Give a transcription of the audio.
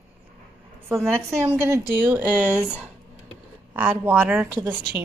So the next thing I'm going to do is add water to this chamber.